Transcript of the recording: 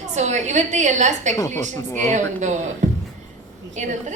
So ಇವತ್ತೇ ಎಲ್ಲ ಸ್ಪೆಕ್ಯುಲೇಷನ್ಸ್ಗೆ ಒಂದು ಏನಂತಾರೆ.